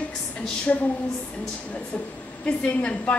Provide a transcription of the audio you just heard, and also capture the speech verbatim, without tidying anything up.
And shrivels until it's a fizzing and biting.